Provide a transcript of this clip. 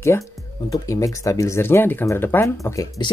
Ya, untuk image stabilizernya di kamera depan. Oke, di